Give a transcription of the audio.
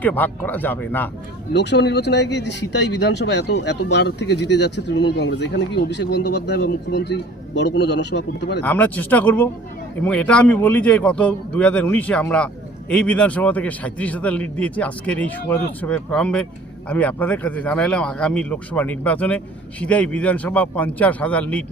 ভাগ করা যাবে না। লোকসভা নির্বাচনে আগে যে সিতাই বিধানসভা এতবার থেকে জিতে যাচ্ছে তৃণমূল কংগ্রেস, এখানে কি অভিষেক বন্দ্যোপাধ্যায় বা মুখ্যমন্ত্রী বড় কোনো জনসভা করতে পারে? আমরা চেষ্টা করব। এবং এটা আমি বলি যে গত 2019-এ আমরা এই বিধানসভা থেকে 37,000 লিড দিয়েছি। আজকের এই শুভাদ উৎসবের প্রারম্ভে আমি আপনাদের কাছে জানাইলাম, আগামী লোকসভা নির্বাচনে সিতাই বিধানসভা 50,000 লিড।